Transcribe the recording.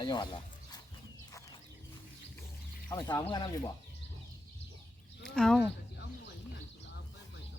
ยอดล่ะ เอาไปสาวเมื่อน้ำอยู่บ่ เอา